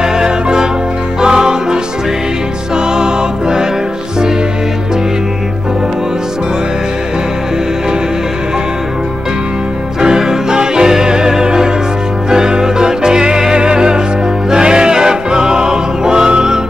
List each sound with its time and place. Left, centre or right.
0.0 s music: centre
3.0 s music: centre
10.0 s music: centre